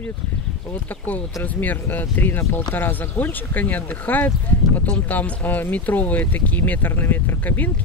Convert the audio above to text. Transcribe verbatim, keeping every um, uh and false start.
Вот такой вот размер три на полтора загончик, они отдыхают. Потом там метровые такие метр на метр кабинки.